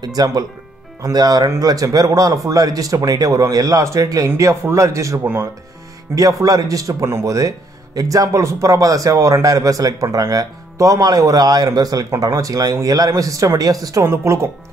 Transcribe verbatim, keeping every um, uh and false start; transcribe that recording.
Example அந்த ரெண்டு லட்சம் பேர் கூட அதில் ஃபுல்லாக ரிஜிஸ்டர் பண்ணிகிட்டே வருவாங்க. எல்லா ஸ்டேட்லையும் இந்தியா ஃபுல்லாக ரிஜிஸ்டர் பண்ணுவாங்க. இந்தியா ஃபுல்லாக ரிஜிஸ்டர் பண்ணும்போது எக்ஸாம்பிள் சுப்ரபாத சேவா ஒரு ரெண்டாயிரம் பேர் செலக்ட் பண்ணுறாங்க, தோமாலை ஒரு ஆயிரம் பேர் செலக்ட் பண்ணுறாங்கன்னு வச்சுக்கலாம். இவங்க எல்லாருமே சிஸ்டமேட்டிக்காக சிஸ்டம் வந்து குலுக்கும்.